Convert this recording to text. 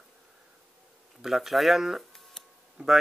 Black Lion.